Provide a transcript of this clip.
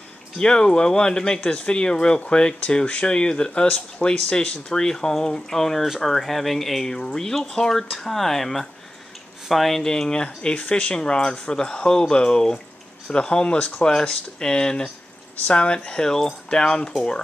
Yo, I wanted to make this video real quick to show you that us PlayStation 3 home owners are having a real hard time finding a fishing rod for the hobo, for the homeless quest in Silent Hill Downpour.